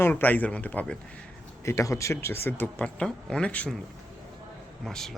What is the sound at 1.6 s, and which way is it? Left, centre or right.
Speech, left.